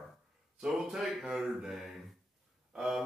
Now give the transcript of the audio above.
So we'll take Notre Dame.